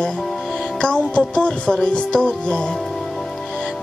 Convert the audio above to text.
Ca un popor fără istorie.